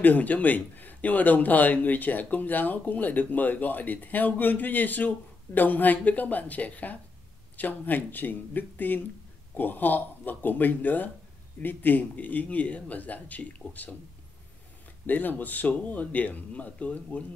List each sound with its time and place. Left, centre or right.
0.0 s a man's voice: left
15.0 s a man's voice: left